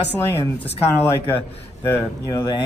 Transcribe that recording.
Wrestling, and just kind of like the